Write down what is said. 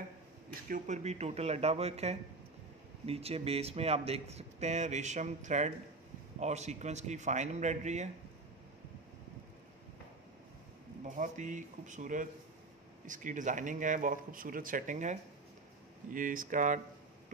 इसके ऊपर भी टोटल अड्डा वर्क है। नीचे बेस में आप देख सकते हैं रेशम, थ्रेड और सीक्वेंस की फाइन एम्ब्रॉयडरी है। बहुत ही खूबसूरत इसकी डिज़ाइनिंग है, बहुत खूबसूरत सेटिंग है। ये इसका।